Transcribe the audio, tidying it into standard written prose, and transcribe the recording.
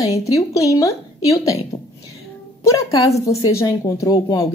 Entre o clima e o tempo. Por acaso você já encontrou com alguém?